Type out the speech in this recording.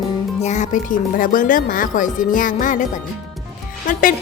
หญ้าไปถิ่ม ถ้าเบิ่งเด้อ หมาข่อยสิย่างมาเด้อบัดนี้ มันเป็น